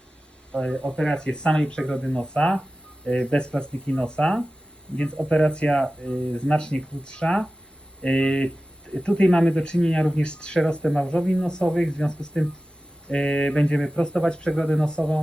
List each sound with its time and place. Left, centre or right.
0.5 s speech: centre